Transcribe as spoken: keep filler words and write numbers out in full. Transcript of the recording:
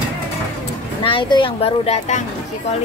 Nah, itu yang baru datang, si Koli.